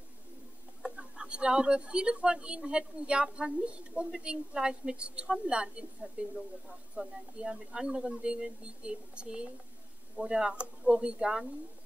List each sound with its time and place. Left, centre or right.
0.8 s speech: centre